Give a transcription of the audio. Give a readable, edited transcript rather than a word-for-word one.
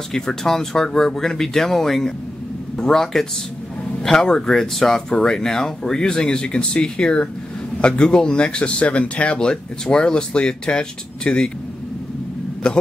For Tom's Hardware, we're going to be demoing Rokit's PowerGrid software right now. We're using, as you can see here, a Google Nexus 7 tablet. It's wirelessly attached to the